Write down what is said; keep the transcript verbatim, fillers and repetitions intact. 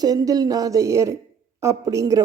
செந்தில்நாதையர் அப்படிங்கிற.